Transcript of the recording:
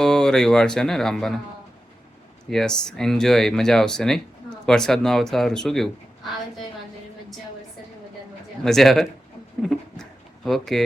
રવિવાર છે ને રામબાનો. યસ, એન્જોય, મજા આવશે નહીં? વરસાદ ન આવે તો સારું. શું કેવું? આવે તોય વાંધો નહીં, મજા, વરસાદની વધારે મજા. મજા આવે. ઓકે.